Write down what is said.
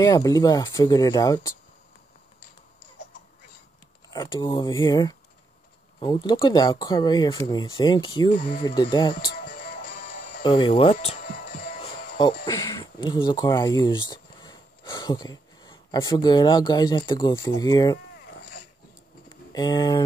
Yeah, I believe I figured it out. I have to go over here. Oh, look at that car right here for me. Thank you, whoever did that. Oh, wait, what? Oh, this was the car I used. Okay. I figured it out, guys. I have to go through here. And